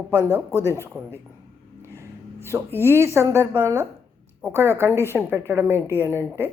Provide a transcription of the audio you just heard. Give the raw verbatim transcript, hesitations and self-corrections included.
ఒప్పందం కుదుర్చుకుంది. సో ఈ సందర్భాన ఒక కండిషన్ పెట్టడం ఏంటి అని అంటే.